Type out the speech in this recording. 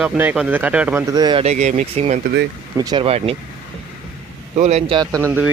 ಅಪ್ನಾಯಕ ಒಂದು cut cut ಮಂತದು ಅಡೆಗೆ mixing ಮಂತದು mixer ಪಾಡ್ನಿ. ತೂಲು ಎಂಚ ಆತನಂದು.